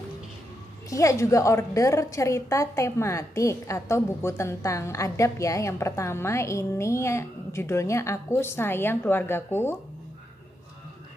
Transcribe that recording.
Kia juga order cerita tematik atau buku tentang adab ya. Yang pertama ini judulnya Aku Sayang Keluargaku.